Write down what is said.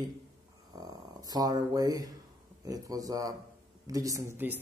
Far away. It was a decent distance.